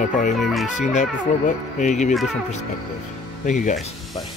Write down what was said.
Probably maybe you've seen that before, but maybe give you a different perspective. Thank you guys. Bye.